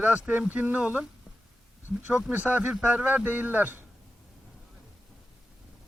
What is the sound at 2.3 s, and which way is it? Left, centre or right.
Speech, right.